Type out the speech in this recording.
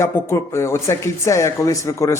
Оце кільце я колись використовував.